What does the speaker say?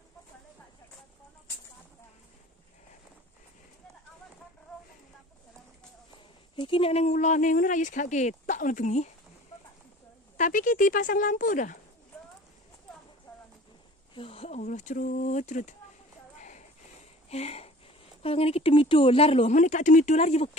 Iki nek ning ulone ngono ra wis gak ketok ngono bengi. Tapi iki dipasang lampu dah. Ya Allah, cerut, cerut. Kayak ngene iki demi dolar lho, meneh gak demi dolar ya.